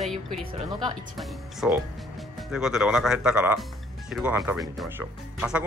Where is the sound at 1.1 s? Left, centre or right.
Centre.